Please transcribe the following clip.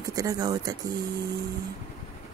Kita dah gaul tadi.